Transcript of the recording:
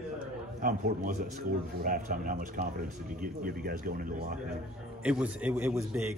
How important was that score before halftime, and how much confidence did it give you guys going into the locker room? It was big.